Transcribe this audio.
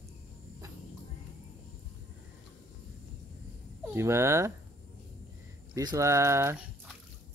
Bima, Biswa.